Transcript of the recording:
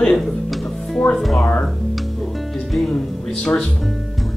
Live. But the fourth R is being resourceful.